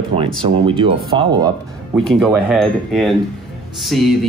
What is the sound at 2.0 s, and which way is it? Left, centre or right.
Speech, centre.